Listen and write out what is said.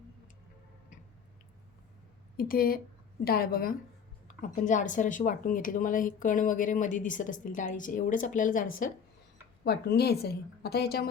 इथे डाळ बघा, आपण जाडसर अशी वाटून घेतली. तुम्हाला हे कण वगैरे मध्ये दिसत असतील डाळीचे, एवढंच आपल्याला जाडसर वाटून घ्यायचं आहे. आता याच्यामध्ये.